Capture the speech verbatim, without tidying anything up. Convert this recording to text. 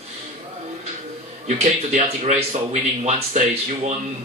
You came to the Arctic Race for winning one stage. You won.